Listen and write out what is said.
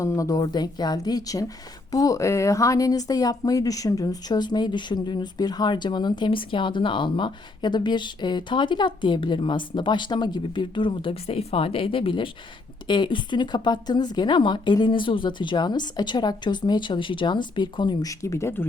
Sonuna doğru denk geldiği için bu hanenizde yapmayı düşündüğünüz, çözmeyi düşündüğünüz bir harcamanın temiz kağıdını alma ya da bir tadilat diyebilirim aslında, başlama gibi bir durumu da bize ifade edebilir. Üstünü kapattınız gene ama elinizi uzatacağınız, açarak çözmeye çalışacağınız bir konuymuş gibi de duruyor.